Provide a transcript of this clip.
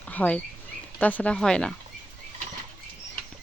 হয়, তাছাড়া হয় না।